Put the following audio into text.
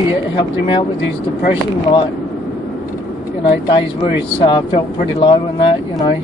It helped him out with his depression, like, you know, days where he's felt pretty low and that, you know.